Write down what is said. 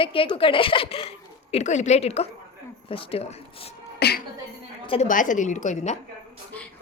Cake ಕಣೆ. ಇಟ್ಕೊ ಇಲ್ಲಿ, ಪ್ಲೇಟ್ ಇಟ್ಕೊ ಫಸ್ಟು. ಅದು ಬಾಯ್, ಅದು ಇಲ್ಲಿ ಇಟ್ಕೊ ಇದನ್ನ.